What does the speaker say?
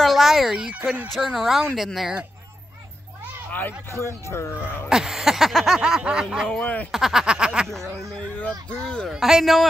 A liar. You couldn't turn around in there. I couldn't turn around. There's no way. I barely made it up through there. I know.